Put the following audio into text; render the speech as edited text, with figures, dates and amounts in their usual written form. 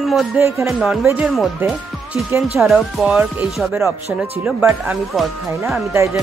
মধ্যে এখানে ননভেজের মধ্যে চিকেন ছাড়াও পর্ক এইসবের অপশানও ছিল, বাট আমি পর্ক খাই না, আমি তাই জন্য।